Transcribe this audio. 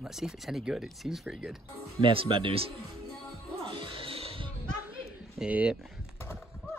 Let's see if it's any good. It seems pretty good. May have some bad news. What? Bad news? Yep.